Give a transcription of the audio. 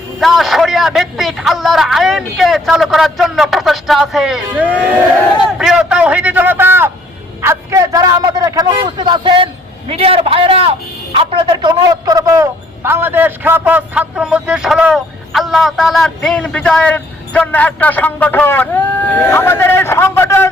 যা শরিয়া ভিত্তিক আল্লাহর আইনকে চালু করার জন্য প্রচেষ্টা আছে। প্রিয় তাওহীদি জনতা, আজকে যারা আমাদের এখানে উপস্থিত আছেন, মিডিয়ার ভাইরা, আপনাদেরকে অনুরোধ করব, বাংলাদেশ খেলাফত ছাত্র মজলিস হলো আল্লাহ তাআলার দিন বিজয়ের জন্য একটা সংগঠন। আমাদের এই সংগঠন।